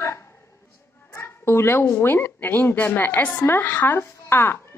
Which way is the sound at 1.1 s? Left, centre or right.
Left.